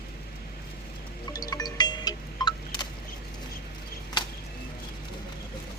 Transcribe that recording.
(no speech)